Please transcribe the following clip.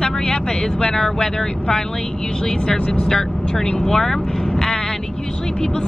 Summer yet, but is when our weather finally usually starts to start turning warm, and usually people